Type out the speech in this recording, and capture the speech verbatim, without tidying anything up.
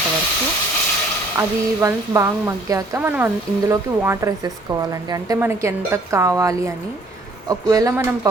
వరకు. అది వన్స్ బాగా మగ్గాక మనం ఇందులోకి వాటర్ వేసేసుకోవాలండి. అంటే మనకి ఎంత కావాలి అని. ఒకవేళ మనం.